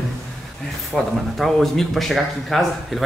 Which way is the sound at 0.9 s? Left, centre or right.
Centre.